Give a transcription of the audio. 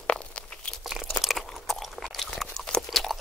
(no speech)